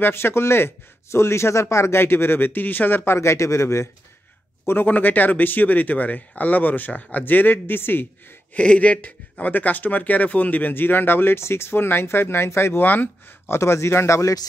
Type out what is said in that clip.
ব্যবসা করলে 40,000 পার গাইটে বেরোবে, 30,000 পার গাইটে বেরোবে, কোনো কোনো গাইটে আরও বেশিও বেরোতে পারে, আল্লাহ ভরসা। আর যে রেট দিছি এই রেট আমাদের কাস্টমার কেয়ারে ফোন দিবেন 01886495951 অথবা 01886।